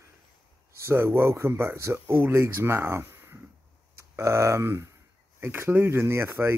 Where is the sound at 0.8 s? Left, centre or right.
Right.